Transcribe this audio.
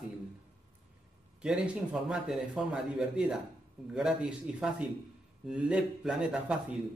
¿Quieres informarte de forma divertida, gratis y fácil? Lee Planeta Fácil.